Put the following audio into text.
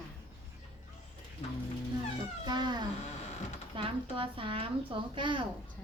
5 กับ 9 สามตัว 329